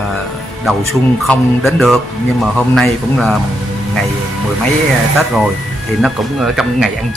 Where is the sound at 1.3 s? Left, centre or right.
Centre.